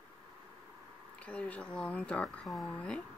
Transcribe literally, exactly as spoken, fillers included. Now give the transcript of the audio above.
Okay, there's a long dark hallway.